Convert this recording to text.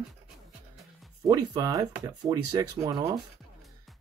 45, we got 46, one off.